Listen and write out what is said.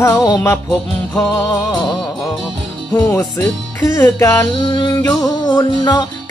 ฮามาพบพ้อ ฮู้สึกคือกันอยู่เนาะ